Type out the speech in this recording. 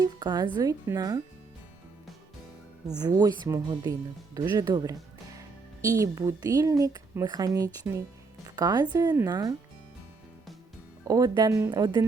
Вказують на 8 годину. Дуже добре. І будильник механічний вказує на